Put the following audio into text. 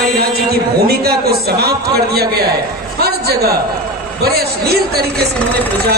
राज्य की भूमिका को समाप्त कर दिया गया है। हर जगह बड़े अश्लील तरीके से उन्होंने प्रचार।